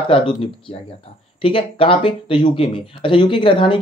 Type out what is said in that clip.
राजदूत नियुक्त किया गया था, ठीक है। कहाँ पे? तो यूके में। अच्छा, यूके की राजधानी।